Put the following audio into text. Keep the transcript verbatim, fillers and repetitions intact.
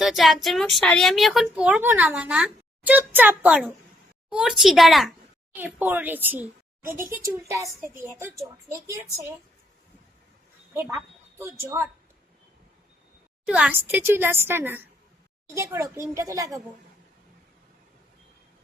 তো জাঁকজমক শাড়ি আমি এখন পরবো না মানা। চুপচাপ পরো। পরছি, দাঁড়া। এ পরেছি। আগে দেখে চুলটা আসতে দিয়ে, এত জট লেগে আছে। এ বাপ, কত জট! একটু আস্তে চুল আসটা না। করো, ক্রিমটা তো লাগাবো।